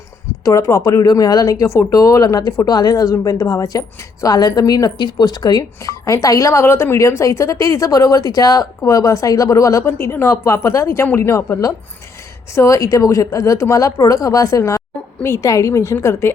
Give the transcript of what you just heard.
थोडा proper video मिळाला नाही किंवा फोटो, लग्नातले फोटो आले नाही अजूनपर्यंत भावाच्या. सो आल्यानंतर मी नक्कीच पोस्ट करीन. आणि ताईला मागवलं होतं मीडियम साईजचं, तर ते तिचं बरोबर तिच्या साईजला बरोबर आलं, पण तिने न वापरता तिच्या मुलीने वापरलं. सो इथे बघू शकता, जर तुम्हाला प्रोडक्ट हवा असेल ना, मी इथे ID mention करते.